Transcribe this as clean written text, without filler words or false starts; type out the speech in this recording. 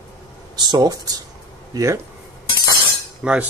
Soft, yep. Nice.